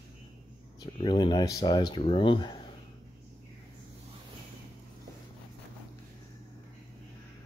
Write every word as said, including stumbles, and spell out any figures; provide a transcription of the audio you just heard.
It's a really nice sized room.